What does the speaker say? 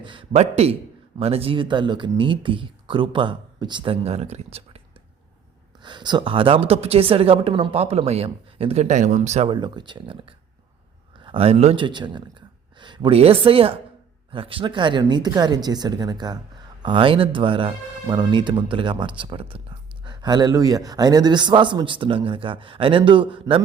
బట్టి మన జీవితాల్లోకి నీతి, కృప ఉచితంగా అనుగ్రహించబడింది. సో ఆదాము తప్పు చేశాడు కాబట్టి మనం పాపులమయ్యాం. ఎందుకంటే ఆయన వంశావళిలోకి వచ్చాం కనుక, ఆయనలోంచి వచ్చాం కనుక. ఇప్పుడు యేసయ్య రక్షణ కార్యం, నీతి కార్యం చేశాడు కనుక ఆయన ద్వారా మనం నీతిమంతులుగా మార్చబడుతున్నాం. హల్లెలూయా. ఆయన యందు విశ్వాసం ఉంచుతున్నాం కనుక, ఆయన యందు.